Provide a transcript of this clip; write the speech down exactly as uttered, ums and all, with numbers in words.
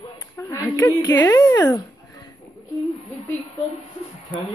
Ah, good girl. With big bumps. Can